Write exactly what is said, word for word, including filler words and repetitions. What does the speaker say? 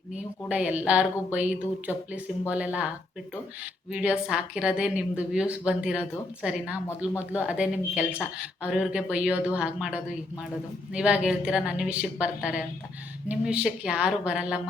ನೀವು ಕೂಡ ಎಲ್ಲರಿಗೂ ಬೈದು ಚಪ್ಪಲಿ ಸಿಂಬಲೆಲ್ಲ ಹಾಕ್ಬಿಟ್ಟು ವೀಡಿಯೋಸ್ ಹಾಕಿರೋದೇ ನಿಮ್ಮದು ವ್ಯೂಸ್ ಬಂದಿರೋದು, ಸರಿನಾ? ಮೊದಲು ಮೊದಲು ಅದೇ ನಿಮ್ಮ ಕೆಲಸ, ಅವ್ರಿವ್ರಿಗೆ ಬೈಯೋದು, ಹಾಗೆ ಮಾಡೋದು, ಹೀಗೆ ಮಾಡೋದು. ಇವಾಗ ಹೇಳ್ತೀರಾ ನನ್ನ ವಿಷಯಕ್ಕೆ ಬರ್ತಾರೆ ಅಂತ. ನಿಮ್ಮ ವಿಷಯಕ್ಕೆ ಯಾರೂ ಬರಲ್ಲಮ್ಮ.